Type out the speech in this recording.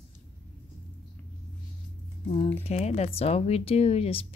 Okay, that's all we do. Just